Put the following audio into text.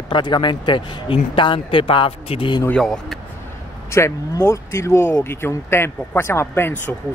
Praticamente in tante parti di New York. Cioè molti luoghi che un tempo, qua siamo a Bensonhurst,